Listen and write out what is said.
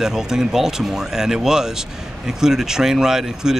That whole thing in Baltimore, and it included a train ride, included